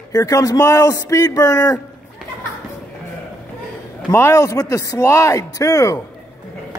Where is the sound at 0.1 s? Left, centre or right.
Left.